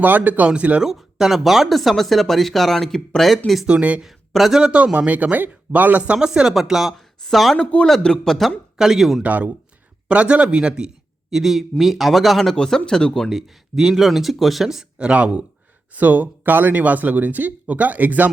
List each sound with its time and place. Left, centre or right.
0.0 s speech: right
0.8 s speech: centre
3.7 s speech: right
4.0 s speech: centre
4.6 s speech: centre
6.1 s speech: centre
7.6 s a man's voice: centre
9.2 s a man's voice: right; by 13.3 s centre
13.3 s speech: centre
14.9 s speech: centre